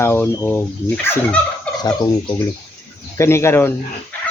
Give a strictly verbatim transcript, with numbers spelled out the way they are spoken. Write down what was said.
Og mixing sa akong kaugalingon. Kani karon.